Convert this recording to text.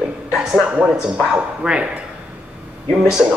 That's not what it's about. Right. You're missing the